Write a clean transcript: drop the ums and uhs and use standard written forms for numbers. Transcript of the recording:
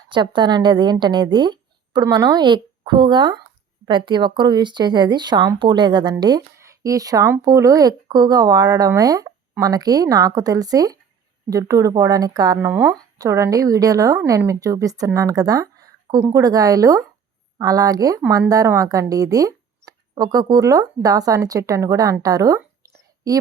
చెప్తానండి అది ఏంటనేది. ఇప్పుడు మనం ఎక్కువగా ప్రతి ఒక్కరూ యూజ్ చేసేది షాంపూలే కదండి. ఈ షాంపూలు ఎక్కువగా వాడడమే మనకి నాకు తెలిసి జుట్టు ఊడిపోవడానికి కారణము. చూడండి, వీడియోలో నేను మీకు చూపిస్తున్నాను కదా, కుంకుడుకాయలు అలాగే మందారం ఆకండి. ఇది ఒక కూరలో దాసాని చెట్టు అని కూడా అంటారు. ఈ